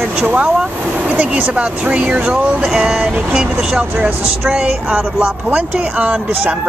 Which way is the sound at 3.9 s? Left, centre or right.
Right.